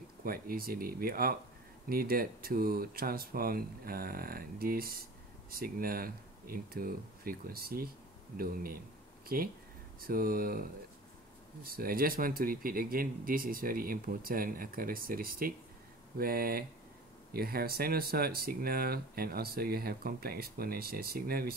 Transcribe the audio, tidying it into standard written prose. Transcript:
quite easily without needed to transform this signal into frequency domain. Okay, so I just want to repeat again, this is very important characteristic where you have sinusoid signal and also you have complex exponential signal, which